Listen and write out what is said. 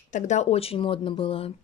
Тогда очень модно было.